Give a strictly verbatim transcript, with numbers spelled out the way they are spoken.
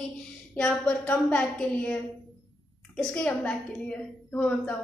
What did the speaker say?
यहाँ पर come back के लिए। किसके कम बैक के लिए वो मैं बताऊँ।